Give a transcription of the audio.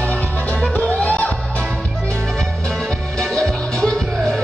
Y esa buitre.